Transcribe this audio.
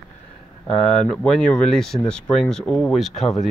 And when you're releasing the springs, always cover the